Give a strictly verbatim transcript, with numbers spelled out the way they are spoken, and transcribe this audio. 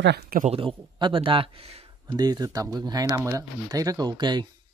Ra cái phuộc thì Advanta mình đi từ tầm gần hai năm rồi đó, mình thấy rất là ok.